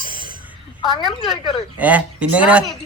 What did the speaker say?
അങ്ങനെ ചോദിക്കറ്. പിന്നെ എങ്ങനെ?